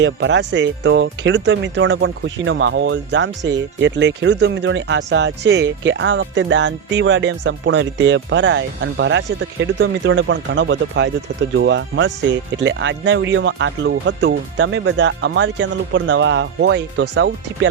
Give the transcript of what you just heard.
ભરાશે તો ખેડૂતો મિત્રોને પણ ખુશીનો માહોલ જામશે. એટલે ખેડૂતો મિત્રોની આશા છે કે આ વખતે દાંતીવાડા ડેમ સંપૂર્ણ રીતે ભરાય અને ભરાશે તો ખેડૂતો મિત્રોને પણ ઘણો બધો ફાયદો થતો જોવા મળશે. એટલે આજના વિડીયોમાં આટલું હતું. તમે બધા અમારી ચેનલ ઉપર નવા હોય તો સૌથી પહેલા